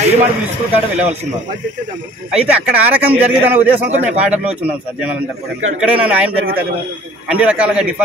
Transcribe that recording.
జీడిమాడుగుల school కాడ వెళ్ళవలసింది. అయితే అక్కడ ఆ రకం జరిగిందనే ఉద్దేశంతో మేము పాడేరులో వచ్చున్నాం సార్. జనాలందరూ కూడా ఎక్కడైనా న్యాయం జరుగుతుంది, అన్ని రకాలుగా.